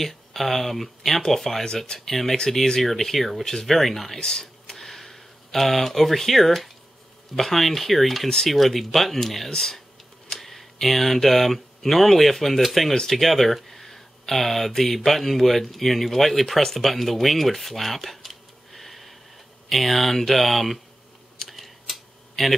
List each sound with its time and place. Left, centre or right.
0.0 s speech: centre
4.2 s a sound: centre
4.7 s a sound: centre
7.3 s speech: centre
10.3 s speech: centre
21.4 s typing: centre